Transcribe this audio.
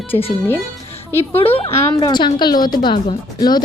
వచ్చేసింది. ఇప్పుడు arm round చంక లోతు భాగం, లోతు.